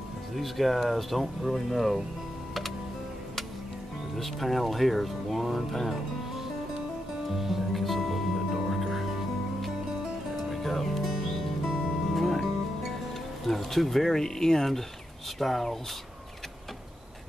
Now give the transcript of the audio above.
These guys don't really know that this panel here is one panel. That gets a little bit darker. There we go. All right. Now the two very end stiles.